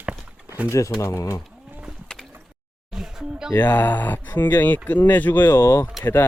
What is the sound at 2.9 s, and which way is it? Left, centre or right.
Music, centre.